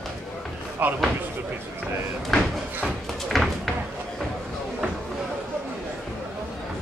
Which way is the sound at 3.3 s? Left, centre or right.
Centre.